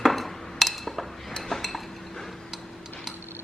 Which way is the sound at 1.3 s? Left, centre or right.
Centre.